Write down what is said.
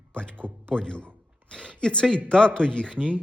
Батько поділу. І цей тато їхній.